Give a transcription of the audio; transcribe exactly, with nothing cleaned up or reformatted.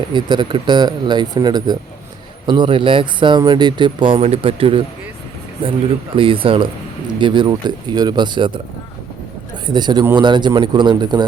ഈ തിരക്കിട്ട ലൈഫിനിടക്ക് ഒന്ന് റിലാക്സ് ആകാൻ വേണ്ടിയിട്ട് പോകാൻ വേണ്ടി പറ്റിയൊരു നല്ലൊരു പ്ലേസാണ് ഗവി റൂട്ട്. ഈ ഒരു ബസ് യാത്ര ഏകദേശം ഒരു മൂന്നാലഞ്ച് മണിക്കൂർ നീണ്ടു നിൽക്കുന്ന.